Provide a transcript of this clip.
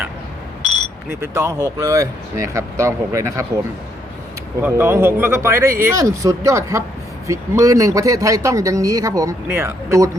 นี่เป็นตองหกเลย นี่ครับตองหกเลยนะครับผมโอ้โห ตองหกมันก็ไปได้อีก นั่นสุดยอดครับฝีมือหนึ่งประเทศไทยต้องอย่างนี้ครับผม เนี่ย ตูด